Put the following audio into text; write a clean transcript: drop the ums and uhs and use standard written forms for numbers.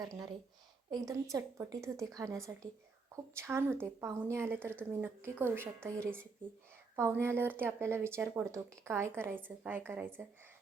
करणार आहे. एकदम चटपटीत होते खाण्यासाठी, खूप छान होते. पाहुणे आले तर तुम्ही नक्की करू शकता ही रेसिपी. पाहुणे आल्यावरती आपल्याला विचार पडतो की काय करायचं काय करायचं.